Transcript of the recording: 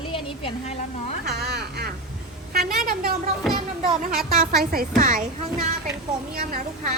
รี่อันนี้เปลี่ยนให้แล้วเนาะ ค่ะอ่ะ คันหน้าเดิมๆร่องแก้มเดิมๆนะคะ ตาไฟใสๆข้างหน้าเป็นโครเมียมนะลูกค้า